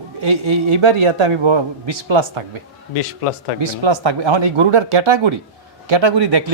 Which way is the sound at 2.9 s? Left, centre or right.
Left.